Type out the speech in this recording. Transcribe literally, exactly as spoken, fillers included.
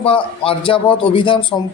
বা আর্যাবর্ত অভিধান।